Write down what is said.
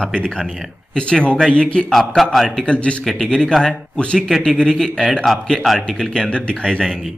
पे दिखानी है। इससे होगा ये कि आपका आर्टिकल जिस कैटेगरी का है उसी कैटेगरी की एड आपके आर्टिकल के अंदर दिखाई जाएंगी।